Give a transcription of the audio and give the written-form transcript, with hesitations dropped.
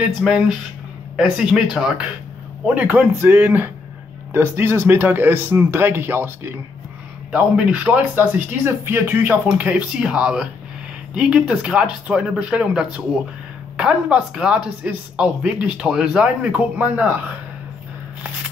Mensch esse ich Mittag. Und ihr könnt sehen, dass dieses Mittagessen dreckig ausging. Darum bin ich stolz, dass ich diese 4 Tücher von KFC habe. Die gibt es gratis zu einer Bestellung dazu. Kann was gratis ist auch wirklich toll sein? Wir gucken mal nach.